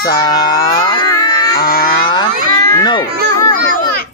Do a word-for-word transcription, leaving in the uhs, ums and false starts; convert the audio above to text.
सात, आठ, नऊ.